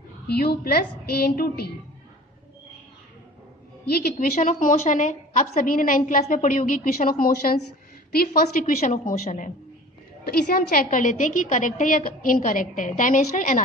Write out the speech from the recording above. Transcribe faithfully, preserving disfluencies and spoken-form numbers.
U plus A into T. ये एक equation of motion है, आप सभी ने नाइन्थ क्लास में पढ़ी होगी equation of motions. तो ये first equation of motion है, तो इसे हम चेक कर लेते हैं कि करेक्ट है या इनकरेक्ट है। डायमेंशनल।